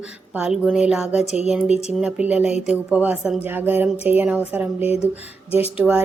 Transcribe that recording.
పాల్గొనేలాగా చేయండి. చిన్నపిల్లలైతే ఉపవాసం, జాగారం చేయనవసరం లేదు. జస్ట్.